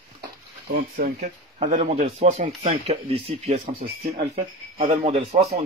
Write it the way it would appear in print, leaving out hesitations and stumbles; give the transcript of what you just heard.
35. هذا الموديل 65 les 6 pièces 65,000. هذا الموديل.